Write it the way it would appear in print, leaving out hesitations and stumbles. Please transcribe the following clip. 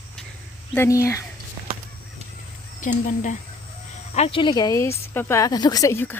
Dania. Diyan banda. Actually guys, papaano ko sa inyo.